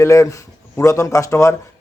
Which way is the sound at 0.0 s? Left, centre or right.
Left.